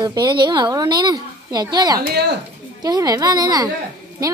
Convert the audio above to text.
Pem no ces wb mam ua rau neb na. Yam cuab yom, cuab thiab Maiv Vaj neb na.